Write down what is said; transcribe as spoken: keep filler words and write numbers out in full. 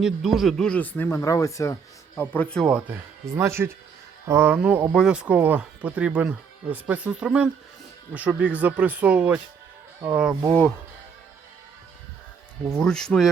Мені дуже-дуже з ними подобається працювати. Значить, а, ну, обов'язково потрібен спецінструмент, щоб їх запресовувати, а, бо вручну.